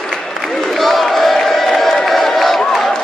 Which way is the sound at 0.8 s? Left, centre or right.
Centre.